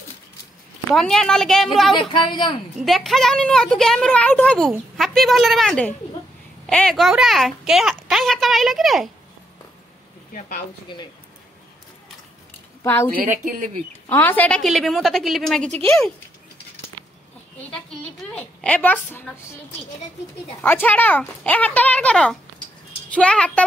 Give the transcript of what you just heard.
ଧନିଆ, ନହେଲେ ଗେମ୍ ରୁ ଆଉଟ। ଦେଖା ଯାଉନି ନୁହଁ, ତୁ ଗେମ୍ ରୁ ଆଉଟ ହବୁ। ହାପି, ଭଲରେ ବାନ୍ଧେ। ଏ ଗୌରା, କେ କାଇଁ ହାତ ମାଇଲ କି ରେ? ପାଉଛି କି ନାହିଁ? ପାଉଛି। ଏଇଟା କିଲିପି। ହଁ, ସେଇଟା କିଲିପି। ମୁଁ ତତେ କିଲିପି ମାଗିଛି କି? ଏଇଟା କିଲିପି। ଏ ବସ୍। ଆଉ ଛାଡ, ଏ ହାତ ବାହାର କର ଛୁଆ, ହାତ।